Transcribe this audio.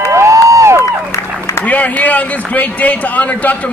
We are here on this great day to honor Dr.